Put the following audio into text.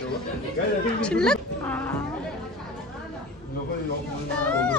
Chill.